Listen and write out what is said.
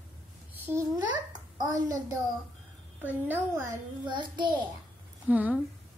She knocked on the door, but no one was there.